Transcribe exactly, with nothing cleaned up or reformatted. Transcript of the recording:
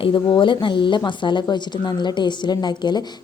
ഇതുപോലെ നല്ല മസാല ഒക്കെ വെച്ചിട്ട് നല്ല ടേസ്റ്റിൽ ഉണ്ടാക്കിയാൽ.